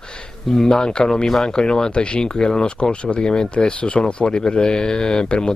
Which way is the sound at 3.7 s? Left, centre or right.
Left.